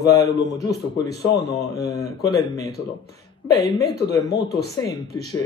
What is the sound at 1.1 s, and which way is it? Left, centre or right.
Speech, left.